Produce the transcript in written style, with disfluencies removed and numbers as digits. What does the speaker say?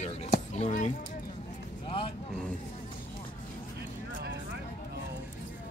Deserve it. You know what I mean? Mm.